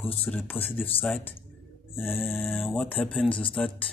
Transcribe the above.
Goes to the positive side. What happens is that